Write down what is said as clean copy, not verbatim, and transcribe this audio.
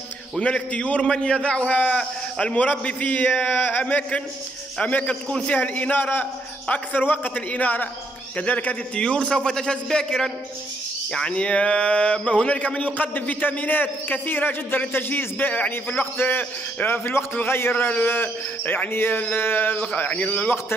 هنالك طيور من يضعها المربي في أماكن تكون فيها الإنارة أكثر وقت الإنارة، كذلك هذه الطيور سوف تجهز باكرا. يعني هنالك من يقدم فيتامينات كثيرة جدا للتجهيز، يعني في الوقت الغير يعني الوقت.